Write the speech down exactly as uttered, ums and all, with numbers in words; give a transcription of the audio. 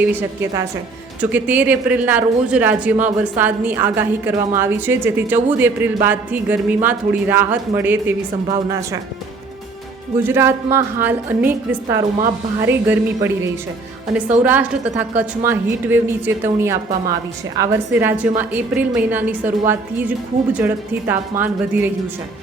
તેવી શક્યતા છે. જોકે તેર એપ્રિલના રોજ રાજ્યમાં વરસાદની આગાહી કરવામાં આવી છે, જેથી ચૌદ એપ્રિલ બાદથી ગરમીમાં થોડી રાહત મળે તેવી સંભાવના છે. ગુજરાતમાં હાલ અનેક વિસ્તારોમાં ભારે ગરમી પડી રહી છે અને સૌરાષ્ટ્ર તથા કચ્છમાં હીટવેવની ચેતવણી આપવામાં આવી છે. આ વર્ષે રાજ્યમાં એપ્રિલ મહિનાની શરૂઆતથી જ ખૂબ ઝડપથી તાપમાન વધી રહ્યું છે.